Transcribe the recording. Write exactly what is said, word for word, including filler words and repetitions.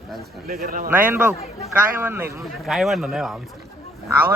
नयन भाऊ, काय म्हणणं आहे तुमचं? काय म्हणणं नाही आमचं. आवाज.